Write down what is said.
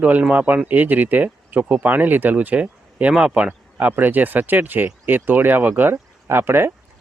ડોલમાં પણ એ જ રીતે ચોખ્ખું પાણી લીધેલું છે. એમાં પણ આપણે જે સચેટ છે એ તોડ્યા વગર આપણે.